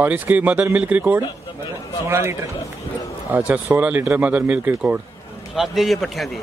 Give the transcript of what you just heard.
और इसकी mother milk record? 16 litre. अच्छा, 16 litre mother milk record. सादे जी पट्ठियां दी।